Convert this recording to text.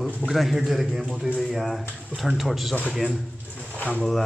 We'll go down here and do it again. We'll do the we'll turn torches up again, and we'll.